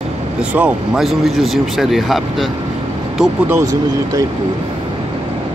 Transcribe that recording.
Pessoal, mais um videozinho série rápida, topo da usina de Itaipu.